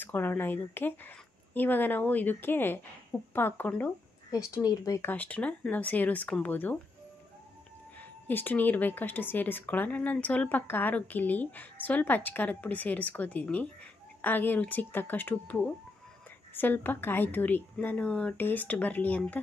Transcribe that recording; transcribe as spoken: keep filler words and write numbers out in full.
ಕೊಡೋಣ ಇದಕ್ಕೆ. ಇವಾಗ ನಾವು ಇದಕ್ಕೆ ಉಪ್ಪು ಹಾಕ್ಕೊಂಡು ಎಷ್ಟು ನೀರು ಬೇಕೋ ಅಷ್ಟನ್ನು ನಾವು ಸೇರಿಸ್ಕೊಬೋದು. ಎಷ್ಟು ನೀರು ಬೇಕೋ ಅಷ್ಟು ಸೇರಿಸ್ಕೊಳ್ಳೋಣ. ನಾನು ಸ್ವಲ್ಪ ಖಾರಕ್ಕಿಲ್ಲಿ ಸ್ವಲ್ಪ ಅಚ್ಚ ಖಾರದ ಪುಡಿ ಸೇರಿಸ್ಕೋತೀನಿ. ಹಾಗೆ ರುಚಿಗೆ ತಕ್ಕಷ್ಟು ಉಪ್ಪು, ಸ್ವಲ್ಪ ಕಾಯಿ ತುರಿ, ನಾನು ಟೇಸ್ಟ್ ಬರಲಿ ಅಂತ.